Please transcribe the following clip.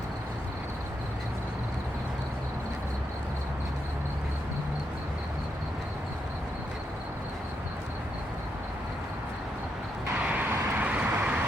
(no speech)